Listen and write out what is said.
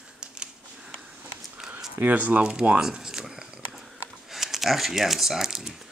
And yours is level 1. Actually, yeah, I'm sacking.